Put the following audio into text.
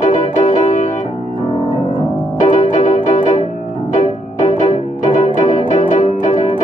(no speech)